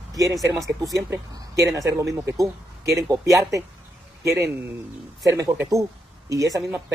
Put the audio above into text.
Quieren ser más que tú siempre, quieren hacer lo mismo que tú, quieren copiarte, quieren ser mejor que tú. Y esa misma